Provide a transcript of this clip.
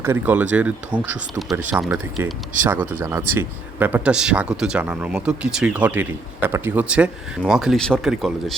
সরকারি কলেজের ধ্বংসস্তূপের সামনে থেকে স্বাগত জানাচ্ছি। ব্যাপারটা স্বাগত জানানোর মতো কিছুই ঘটেনি। ব্যাপারটি হচ্ছে নোয়াখালী সরকারি কলেজের।